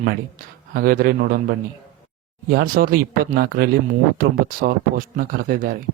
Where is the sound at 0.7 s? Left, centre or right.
Right.